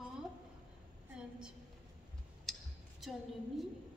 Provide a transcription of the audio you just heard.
Up and turn your knee.